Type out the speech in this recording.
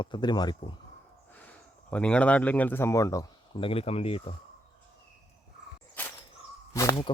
മൊത്തത്തിൽ മാറിപ്പോവും. അപ്പോൾ നിങ്ങളുടെ നാട്ടിൽ ഇങ്ങനത്തെ സംഭവം ഉണ്ടോ? ഉണ്ടെങ്കിൽ കമൻറ്റ് ചെയ്യട്ടോ. ഇവിടുന്നൊക്കെ.